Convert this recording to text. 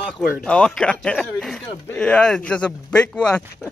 Awkward. Okay. Not too heavy, just got a big Yeah, it's just a big one.